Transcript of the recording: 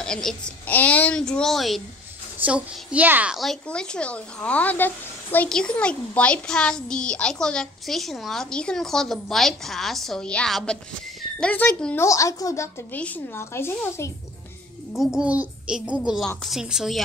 And it's Android. So yeah, like literally, huh? That like you can like bypass the iCloud activation lock. You can call the bypass. So yeah, but there's like no iCloud activation lock. I think it was like a Google lock thing. So yeah.